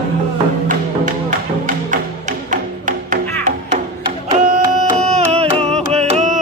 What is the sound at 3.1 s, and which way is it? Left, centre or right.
Music, right.